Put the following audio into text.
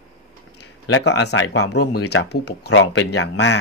และก็อาศัยความร่วมมือจากผู้ปกครองเป็นอย่างมาก